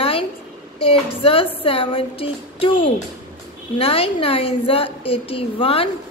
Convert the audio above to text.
9 8 za 72, 9 9 za 81.